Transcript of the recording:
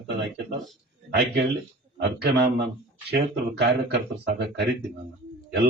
ಹಾಕ್ಯತಾರ ಹಾಕಿ ಅದಕ್ಕೆ ನಾನು ನನ್ನ ಕ್ಷೇತ್ರದ ಕಾರ್ಯಕರ್ತರ ಸಭೆ ಕರಿತೀನಿ. ನನ್ನ ಎಲ್ಲ.